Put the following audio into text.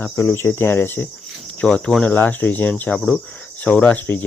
આપેલું છે ત્યાં રહેશે. ચોથું અને લાસ્ટ રિજિયન છે આપણું સૌરાષ્ટ્ર રિજિયન.